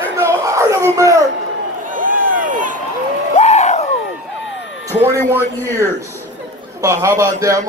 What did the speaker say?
In the heart of America. 21 years. How about that?